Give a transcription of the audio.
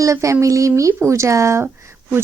Hello family, मी पूजा.